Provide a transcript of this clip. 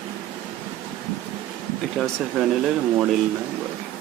এটা হচ্ছে প্যানেলের মডেল নাম্বার।